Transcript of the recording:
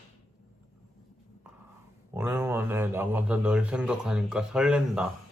오랜만에 나가서 널 생각하니까 설렌다.